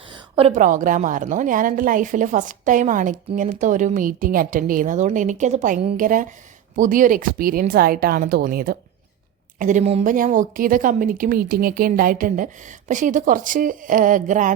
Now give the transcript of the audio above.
ഒരു പ്രോഗ്രാമായിരുന്നു. ഞാൻ എന്റെ ലൈഫിൽ ഫസ്റ്റ് ടൈമാണ് ഇങ്ങനത്തെ ഒരു മീറ്റിംഗ് അറ്റൻഡ് ചെയ്യുന്നത്. അതുകൊണ്ട് എനിക്കത് ഭയങ്കര പുതിയൊരു എക്സ്പീരിയൻസ് ആയിട്ടാണ് തോന്നിയത്. ഇതിനു മുമ്പ് ഞാൻ വർക്ക് ചെയ്ത കമ്പനിക്ക് മീറ്റിംഗൊക്കെ ഉണ്ടായിട്ടുണ്ട്. പക്ഷേ ഇത് കുറച്ച് ഗ്രാൻഡ്.